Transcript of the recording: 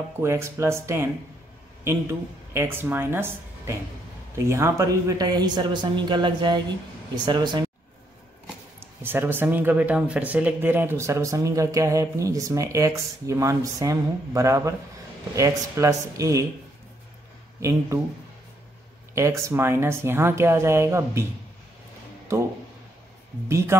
आपको x plus 10 into x minus 10। तो यहाँ पर भी बेटा यही सर्वसमिका लग जाएगी। ये सर्वसमी का बेटा हम फिर से लिख दे रहे हैं। तो सर्वसमिका क्या है अपनी, जिसमें x ये मान सेम हो बराबर, तो x plus a into x minus यहाँ क्या आ जाएगा b। तो b का।